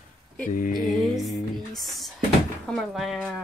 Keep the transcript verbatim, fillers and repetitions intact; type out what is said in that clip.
It The is the Summerland.